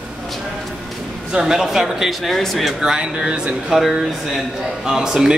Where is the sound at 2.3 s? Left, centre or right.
Centre.